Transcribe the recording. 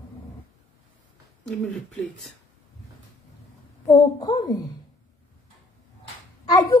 Let me replay it. Okome. Are you